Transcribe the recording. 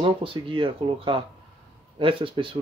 Não conseguia colocar essa espessura.